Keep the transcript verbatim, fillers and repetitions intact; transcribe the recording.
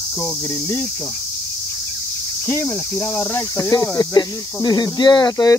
Cocodrilito. Sí, me las tiraba recta yo, venir Ni sentía hasta.